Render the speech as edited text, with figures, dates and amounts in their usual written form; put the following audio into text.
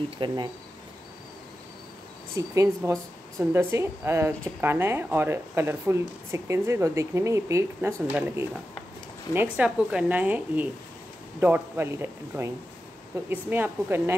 करना है। सीक्वेंस बहुत सुंदर से चिपकाना है और कलरफुल सीक्वेंस है और देखने में ये पेड़ कितना सुंदर लगेगा। नेक्स्ट आपको करना है ये डॉट वाली ड्राइंग। तो इसमें आपको करना है।